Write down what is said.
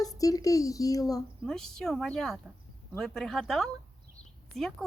Стільки й їла. Ну що, малята, ви пригадали, з якого